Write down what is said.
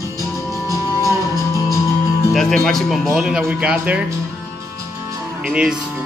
That's the maximum volume that we got there. And it's